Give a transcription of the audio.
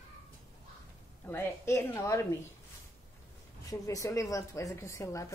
Ela é enorme. Deixa eu ver se eu levanto mais aqui o celular.